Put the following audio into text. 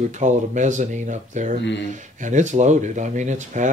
Would call it a mezzanine up there, and it's loaded. I mean, it's packed.